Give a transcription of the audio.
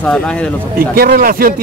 De los ¿Y qué relación tiene?